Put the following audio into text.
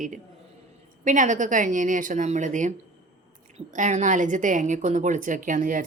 പിന്നെ അതൊക്കെ കഴിഞ്ഞതിന് ശേഷം നമ്മളിത് നാലഞ്ച് തേങ്ങയൊക്കെ ഒന്ന് പൊളിച്ച് വെക്കാമെന്ന് വിചാരിച്ചു.